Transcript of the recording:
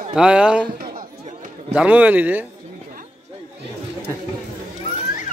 ధర్మమేనా ఇది?